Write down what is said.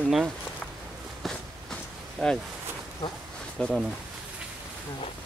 Na. Ai. Tơ anai.